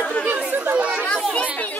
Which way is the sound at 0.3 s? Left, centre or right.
Right.